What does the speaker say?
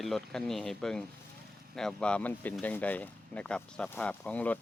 รถคันนี้ให้เบิ่ง นะครับว่ามันเป็นจังใดนะครับ สภาพของรถ